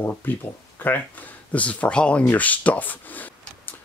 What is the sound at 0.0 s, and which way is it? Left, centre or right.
Speech, left.